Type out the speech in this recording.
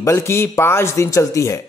बल्कि 5 दिन चलती है।